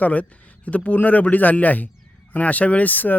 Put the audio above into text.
चालू आहेत. इथं पूर्ण रबडी झालेली आहे आणि अशा वेळेस.